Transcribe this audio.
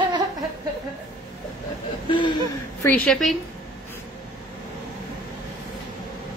Free shipping?